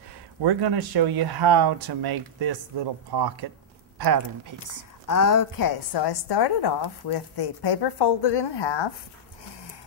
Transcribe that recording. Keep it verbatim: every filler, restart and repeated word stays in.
We're gonna show you how to make this little pocket pattern piece. Okay, so I started off with the paper folded in half.